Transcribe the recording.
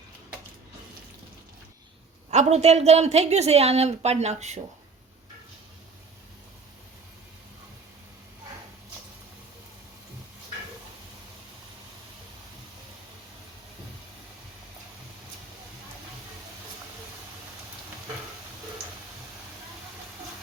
આપણું તેલ ગરમ થઈ ગયું છે, આને પાડી નાખશું.